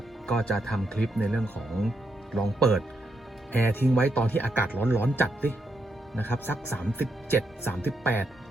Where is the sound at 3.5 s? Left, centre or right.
Left.